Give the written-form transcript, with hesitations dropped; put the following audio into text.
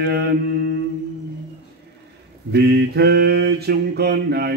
Vì thế chúng con nài.